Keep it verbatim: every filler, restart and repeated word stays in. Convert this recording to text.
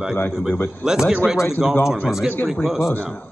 I can do. But let's get right to the golf tournament. It's getting pretty close now.